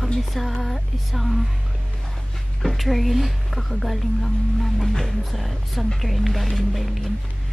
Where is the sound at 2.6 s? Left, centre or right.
Centre.